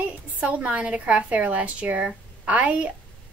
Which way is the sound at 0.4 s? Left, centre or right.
Right.